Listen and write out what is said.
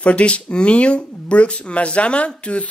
For this new Brooks Mazama